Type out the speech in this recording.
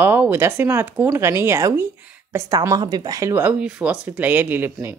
ودسمة، هتكون غنية قوي، بس طعمها بيبقى حلو قوي في وصفة ليالي لبنان.